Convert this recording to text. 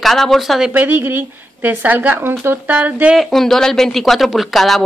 Cada bolsa de Pedigree te salga un total de $1.24 por cada bolsa.